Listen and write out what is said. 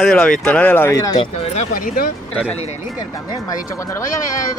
Nadie lo ha visto, nadie lo ha visto. ¿Verdad, Juanito? Quiere salir el Iker también. Me ha dicho, cuando lo vaya a ver.